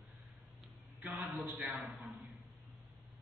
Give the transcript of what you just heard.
God looks down upon you.